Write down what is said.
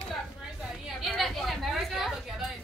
In America?